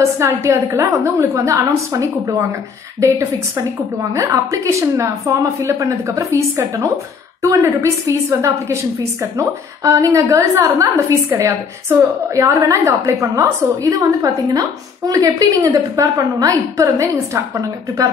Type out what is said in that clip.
Personality அதுக்கெல்லாம் வந்து உங்களுக்கு வந்து அனௌன்ஸ் பண்ணி கூப்பிடுவாங்க, டேட்டை ஃபிக்ஸ் பண்ணி கூப்பிடுவாங்க. அப்ளிகேஷன் ஃபார்மை ஃபில்அப் பண்ணதுக்கப்புறம் ஃபீஸ் கட்டணும். 200 ருபீஸ் ஃபீஸ் வந்து அப்ளிகேஷன் ஃபீஸ் கட்டணும். நீங்க கேர்ள்ஸா இருந்தா அந்த ஃபீஸ் கிடையாது. ஸோ யார் வேணா இதை அப்ளை பண்ணலாம். ஸோ இது வந்து பாத்தீங்கன்னா உங்களுக்கு எப்படி நீங்க இதை ப்ரிப்பேர் பண்ணணும்னா இப்ப இருந்தே நீங்க ஸ்டார்ட் பண்ணுங்க ப்ரிப்பேர்.